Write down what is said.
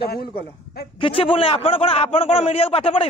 କିଛି ଭୁଲ ନାହିଁ। ଆପଣ କ'ଣ ମିଡ଼ିଆକୁ ପାଠ ପଢ଼େଇବେ?